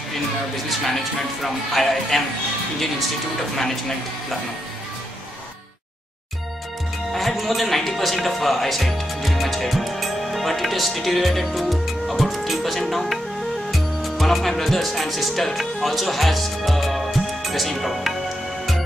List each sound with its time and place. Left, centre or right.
0.7 s speech: centre
7.1 s music: centre
7.3 s speech: centre